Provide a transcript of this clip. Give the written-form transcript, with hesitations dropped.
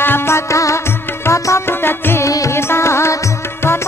পাকা, কথা ফুটাচ্ছে দাঁত।